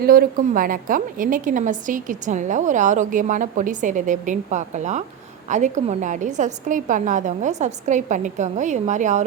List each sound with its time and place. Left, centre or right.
0.0 s a woman's voice: right